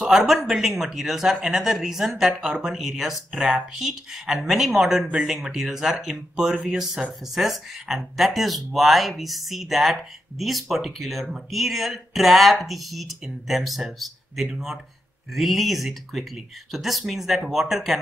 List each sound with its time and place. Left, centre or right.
0.3 s speech: centre